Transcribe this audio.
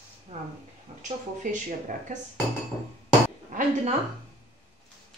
هاوليك تشوفوا فيه شوية براكس. عندنا.